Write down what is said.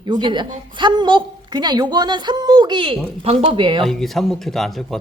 요게 삽목. 그냥 요거는 삽목이 방법이에요. 아, 이게 삽목해도 안 될 것.